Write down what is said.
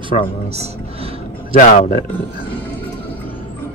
Flammens. I doubt it.